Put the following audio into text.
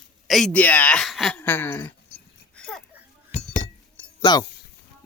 এই দিয়া। লাও।